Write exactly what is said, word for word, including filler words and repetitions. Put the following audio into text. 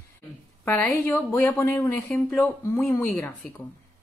Para ello voy a poner un ejemplo muy muy gráfico.